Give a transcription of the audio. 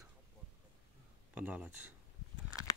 Padalec.